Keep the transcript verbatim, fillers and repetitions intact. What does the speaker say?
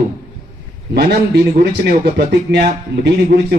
మనం దీని గురించి ఒక ప్రతిజ్ఞ, దీని గురించి.